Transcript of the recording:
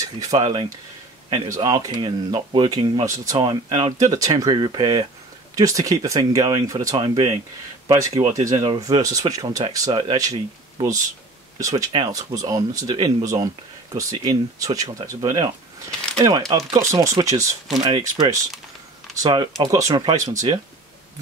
Failing, and it was arcing and not working most of the time, and I did a temporary repair just to keep the thing going for the time being. Basically what I did is then I reversed the switch contacts, so it actually was the switch out was on instead of in was on, because the in switch contacts were burnt out. Anyway, I've got some more switches from AliExpress, so I've got some replacements here.